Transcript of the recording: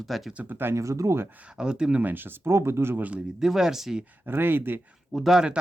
Результатів, це питання вже друге, але тим не менше, спроби дуже важливі. Диверсії, рейди, удари.